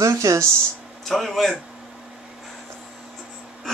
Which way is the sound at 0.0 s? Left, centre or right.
Right.